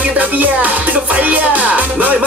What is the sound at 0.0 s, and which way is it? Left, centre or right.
Music, right.